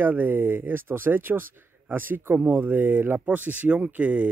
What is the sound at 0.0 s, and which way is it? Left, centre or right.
Speech, right.